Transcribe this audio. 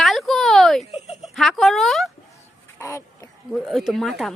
গাল কই? হা করো। ওই তো মাথা।